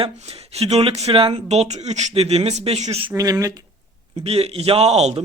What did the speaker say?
Hidrolik fren DOT 3 dediğimiz 500 milimlik bir yağ aldım.